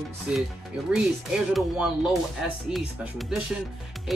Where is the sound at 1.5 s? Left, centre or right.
Centre.